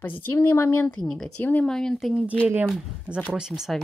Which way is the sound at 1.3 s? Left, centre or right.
Left.